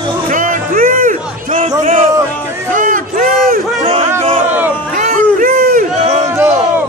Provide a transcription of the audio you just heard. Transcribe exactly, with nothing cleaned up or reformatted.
Concrete! Jungle! Concrete! Jungle! Concrete! Jungle!